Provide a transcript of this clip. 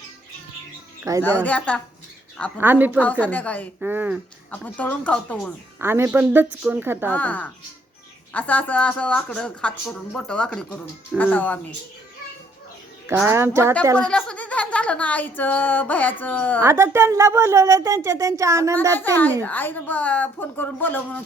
जाऊ काय द्या. दे आता आपण तळून आम्ही पण खाऊ करू. संध्याकाळी. हा. आपण तळून खाऊ, तळून. आम्ही पण दचकून खातो आता. हा. असं असं असं वाकडं हात करून, बोट वाकडी करून खाताव आम्ही. काय आमच्या आत्याला मोठ्या पोरीला सुद्धा ध्यान झालं ना आईचं, भयाचं. आता त्यांना बोलवलं त्यांच्या त्यांच्या आनंदात त्यांनी. आईनं फोन करून बोलव म्हणून.